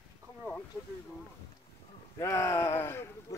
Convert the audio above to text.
카메라 안 켜져 이거. 야.